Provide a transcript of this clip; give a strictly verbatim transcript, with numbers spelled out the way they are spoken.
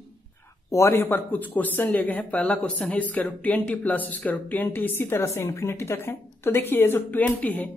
और यहाँ पर कुछ क्वेश्चन लिए गए हैं। पहला क्वेश्चन है square root twenty plus square root twenty, इसी तरह से इन्फिनिटी तक है। तो देखिए ये जो ट्वेंटी है।